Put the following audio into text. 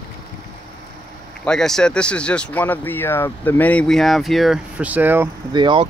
Like I said, this is just one of the many we have here for sale. They all